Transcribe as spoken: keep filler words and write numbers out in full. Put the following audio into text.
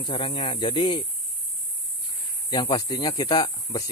Caranya. Jadi yang pastinya kita bersih.